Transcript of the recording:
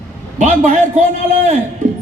बघ बाहेर कोण आलंय.